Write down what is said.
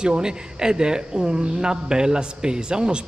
Ed è una bella spesa, uno.